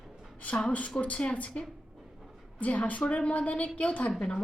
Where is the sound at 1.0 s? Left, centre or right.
Left.